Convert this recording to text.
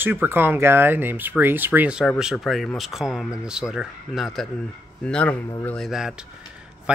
Super calm guy named Spree. Spree and Starburst are probably your most calm in this litter. Not that none of them are really that.